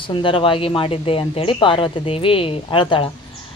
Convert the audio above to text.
ಸುಂದರವಾಗಿ ಮಾಡಿದ್ದೆ ಅಂಥೇಳಿ ಪಾರ್ವತಿ ದೇವಿ ಅಳ್ತಾಳೆ.